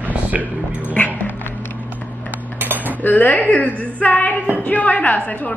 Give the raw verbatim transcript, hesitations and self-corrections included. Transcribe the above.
I'm sick, leave me alone. Look who's decided to join us. I told her.